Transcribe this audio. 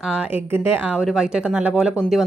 ആ എഗ്ഗിന്റെ ആ ഒരു വൈറ്റൊക്കെ നല്ലപോലെ പൊന്തി.